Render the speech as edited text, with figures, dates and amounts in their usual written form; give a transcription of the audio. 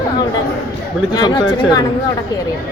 അവിടെ വിളിച്ച് ഞാനും അച്ഛനും കാണുന്നത് അവിടെ കയറി.